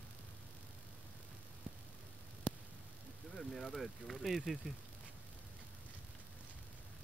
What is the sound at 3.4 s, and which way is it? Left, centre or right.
A man's voice, centre.